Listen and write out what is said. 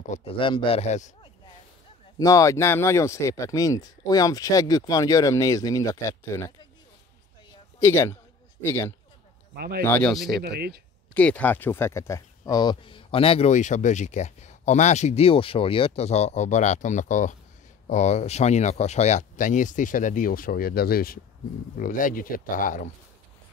Ott az emberhez. Nagy, nem, nagyon szépek mind. Olyan seggük van, hogy öröm nézni mind a kettőnek. Igen, igen. Nagyon szépek. Két hátsó fekete. A negró és a bözsike. A másik Diósról jött, az a barátomnak, a Sanyinak a saját tenyésztése, de Diósról jött, de az ős, együtt jött a három.